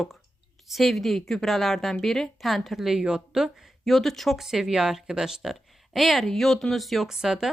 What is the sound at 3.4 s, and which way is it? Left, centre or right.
Speech, centre.